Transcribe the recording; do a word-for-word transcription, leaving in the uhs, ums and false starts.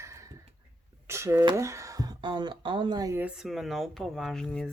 Czy on, ona jest mną poważnie.